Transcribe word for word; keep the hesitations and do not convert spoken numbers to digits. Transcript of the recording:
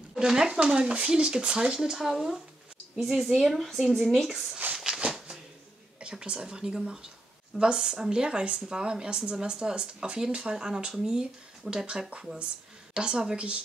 Da merkt man mal, wie viel ich gezeichnet habe. Wie Sie sehen, sehen Sie nichts. Ich habe das einfach nie gemacht. Was am lehrreichsten war im ersten Semester, ist auf jeden Fall Anatomie und der Präp-Kurs. Das war wirklich